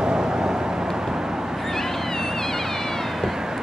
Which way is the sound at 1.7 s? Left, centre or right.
Centre.